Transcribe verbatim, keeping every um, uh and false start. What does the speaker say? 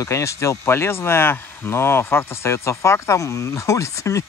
Конечно, дело полезное, но факт остается фактом. На улице